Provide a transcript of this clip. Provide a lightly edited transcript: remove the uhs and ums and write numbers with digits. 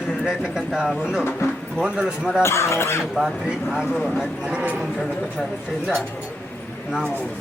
ನಡೆಯತಕ್ಕಂತಹ ಒಂದು ಗೋಂದಲು ಸಮರಾಧನೆಯ ಒಂದು ಪಾತ್ರೆ ಹಾಗೂ ನಡಿಬೇಕು ಅಂತ ಹೇಳತಕ್ಕಂಥ ದೃಷ್ಟಿಯಿಂದ ನಾವು.